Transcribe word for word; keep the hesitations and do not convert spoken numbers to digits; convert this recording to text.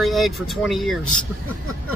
Egg for twenty years.